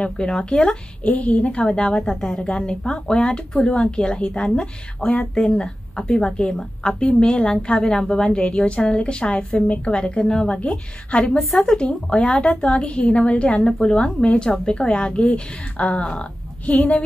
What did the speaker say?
වෙනවා කියලා. ඒ හීන කවදාවත් අතෑර ගන්න එපා. ඔයාට පුළුවන් කියලා හිතන්න. ඔයත් එන්න. අපි වගේම අපි මේ ලංකාවේ number 1 radio channel එක ෂා FM එක්ක වැඩ කරනවා වගේ හරිම සතුටින් ඔයාටත් ඔයාගේ හීනවලට යන්න පුළුවන්. මේ ජොබ් එක ඔයාගේ හීන.